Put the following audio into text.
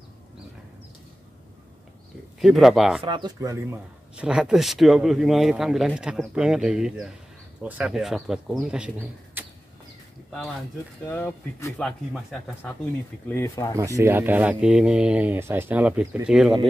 Ini berapa? 125. 125 ini tampilannya cakep banget lagi. Iya. Roset ya. Bisa buat kontes ini. Kita lanjut ke Big Leaf lagi, masih ada satu ini Big Leaf lagi. Masih ada lagi nih, size-nya lebih kecil tapi